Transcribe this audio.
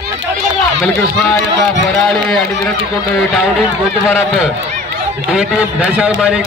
അമൽകൃഷ്ണ എന്ന പോരാളിയെ അണിനിരത്തിക്കൊണ്ട് town team Koothuparamba D team Deshabhimani.